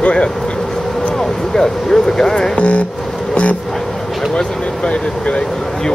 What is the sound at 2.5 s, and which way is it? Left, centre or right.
Speech, left.